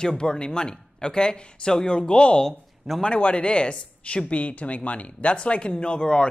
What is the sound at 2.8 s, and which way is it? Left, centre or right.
Speech, centre.